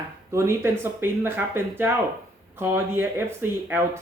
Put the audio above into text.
ตัวนี้เป็น Sprint นะครับ เป็นเจ้า Cordia FC LT.